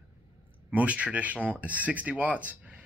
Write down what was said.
Most traditional is 60 watts.